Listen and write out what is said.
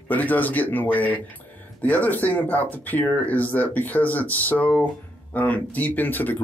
But it does get in the way. The other thing about the pier is that because it's so deep into the